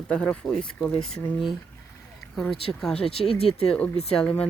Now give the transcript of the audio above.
Фотографуюсь колись в ній. Коротше кажучи, і діти обіцяли мене.